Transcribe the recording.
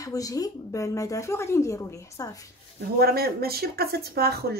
وجهي بالماء دافي وغادي نديرو ليه صافي. هو راه ماشي بقى تتباخ.